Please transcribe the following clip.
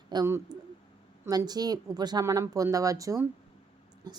మంచి ఉపశమనం పొందవచ్చు.